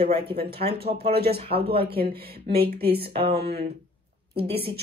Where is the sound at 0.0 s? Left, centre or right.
Right.